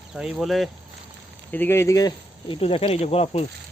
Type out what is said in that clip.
তাই বলে এদিকে এদিকে একটু দেখেন, এই যে গোলাপ ফুল।